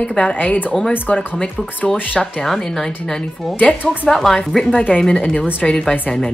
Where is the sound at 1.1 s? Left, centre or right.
Left.